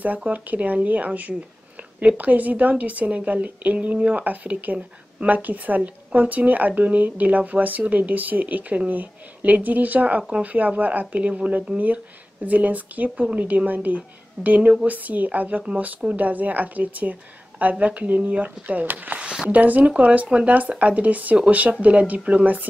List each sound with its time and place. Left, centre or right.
0.0 s a woman's voice: right